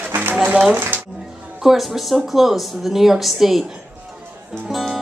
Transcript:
My love. Of course, we're so close to the New York State.